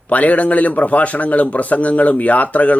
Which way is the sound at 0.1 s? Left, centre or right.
Left.